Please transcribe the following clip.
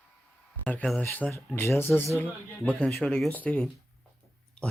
Arkadaşlar, cihaz hazır. Bakın şöyle göstereyim.